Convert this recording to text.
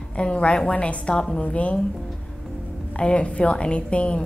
And right when I stopped moving, I didn't feel anything.